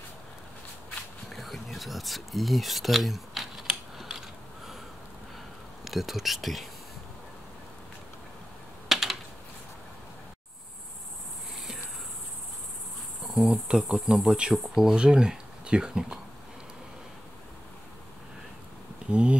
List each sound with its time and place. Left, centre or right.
1.3 s speech: centre
5.9 s speech: centre
8.8 s typing: centre
13.3 s insect: centre
14.5 s speech: centre
19.0 s speech: centre